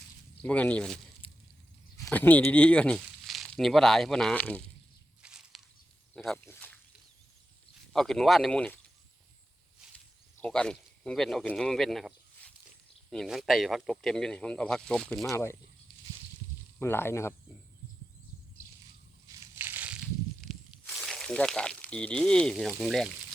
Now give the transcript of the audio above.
เบิ่งอันนี้มัน อันนี้ดีๆอยู่อันนี้ นี่บ่หลายบ่หนาอันนี้นะครับ เอาขึ้นเมื่อวานในหมู่นี่หกอันมันเว้นเอาขึ้นมันเว้นนะครับ นี่ทั้งไตผักตบเต็มอยู่นี่ผมเอาผักตบขึ้นมาไว้ มันหลายนะครับ บรรยากาศดีๆพี่น้องแรง